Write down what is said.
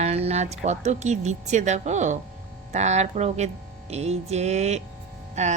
নাচ কত কি দিচ্ছে দেখো। তারপর ওকে এই যে।